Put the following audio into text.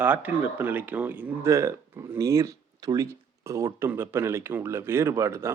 காற்றின் வெப்பநிலைக்கும் இந்த நீர் துளி ஒட்டும் வெப்பநிலைக்கும் உள்ள வேறுபாடு தான்.